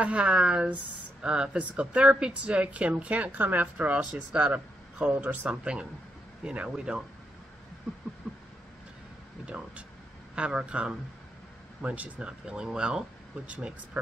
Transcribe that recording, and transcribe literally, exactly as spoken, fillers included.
Has uh, physical therapy today. Kim can't come after all. She's got a cold or something, and you know, we don't we don't have her come when she's not feeling well, which makes perfect.